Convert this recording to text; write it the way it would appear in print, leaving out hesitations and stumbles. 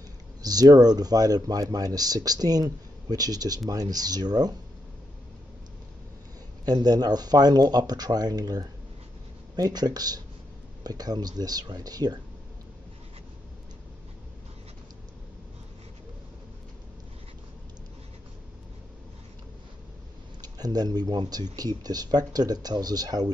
0 divided by minus 16, which is just minus 0. And then our final upper triangular matrix becomes this right here. And then we want to keep this vector that tells us how we